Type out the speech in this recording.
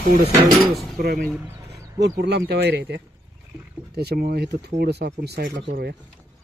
थोडंसं व्यवस्थित करूया, म्हणजे भरपूर लांब त्या वायर आहे त्या, त्याच्यामुळे इथं थोडंसं आपण साईडला करूया.